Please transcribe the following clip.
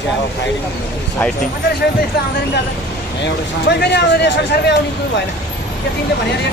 Fighting. यस्तो आउँदैन नि दादा, कोही पनि आउँदैन, संसारमै आउने कुरो भएन। त्यो तिमीले भनेर।